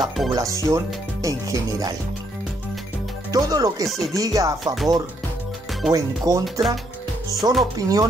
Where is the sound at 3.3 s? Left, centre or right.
Right.